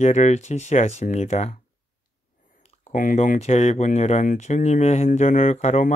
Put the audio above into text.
지시하십니다. 공동체의 분열은 주님의 현존을 가로막는.